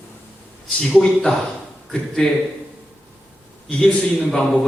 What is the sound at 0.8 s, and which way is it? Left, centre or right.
Speech, centre.